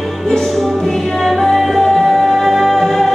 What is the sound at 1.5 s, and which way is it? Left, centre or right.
Music, centre.